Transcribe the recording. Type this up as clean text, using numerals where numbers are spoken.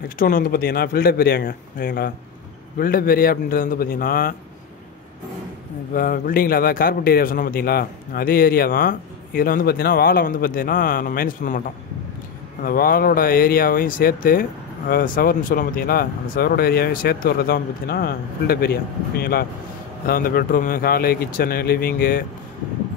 Next ஒன்று வந்து பார்த்தீங்கன்னா ஃபில்டப் ஏரியாங்க, ஓகேங்களா? Build up area அப்படின்றது வந்து பார்த்தீங்கன்னா இப்போ பில்டிங்கில் அதாவது கார்பெட் ஏரியா சொன்னோம் பார்த்தீங்களா, அதே ஏரியா தான். இதில் வந்து பார்த்தீங்கன்னா வாலை வந்து பார்த்தீங்கன்னா நம்ம மைனஸ் பண்ண மாட்டோம். அந்த வாலோட ஏரியாவையும் சேர்த்து, அதாவது சவர்னு சொல்லுவோம் பார்த்தீங்களா, அந்த சவரோட ஏரியாவையும் சேர்த்து வர்றது தான் வந்து பார்த்தீங்கன்னா build up area, ஓகேங்களா? அதாவது அந்த bedroom, hall, kitchen, லிவிங்கு.